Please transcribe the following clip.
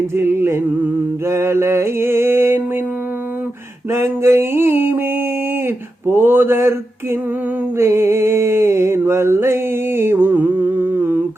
சில்லென்றலையேன் மின் நங்கை மேல் போதற்கின்றேன் வல்லை உன்.